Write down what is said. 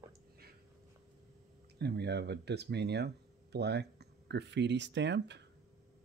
And we have a Discmania black graffiti stamp.